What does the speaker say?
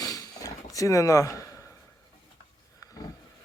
Ціни на